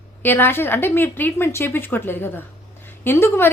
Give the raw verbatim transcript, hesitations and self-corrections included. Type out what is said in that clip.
ఏ rashes అంటే మీరు treatment చేయించుకోవట్లేదు కదా, ఎందుకు మరి?